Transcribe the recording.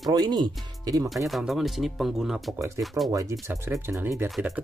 Pro ini. Jadi makanya teman-teman di sini pengguna Poco X3 Pro wajib subscribe channel ini biar tidak